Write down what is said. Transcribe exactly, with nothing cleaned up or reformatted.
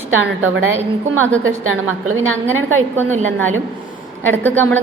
ഇഷ്ടമാണ് കേട്ടോ ഇവിടെ. എനിക്കും മക്കൾക്കൊക്കെ ഇഷ്ടമാണ്. മക്കൾ പിന്നെ അങ്ങനെ കഴിക്കൊന്നുമില്ല, എന്നാലും ഇടയ്ക്കൊക്കെ നമ്മൾ.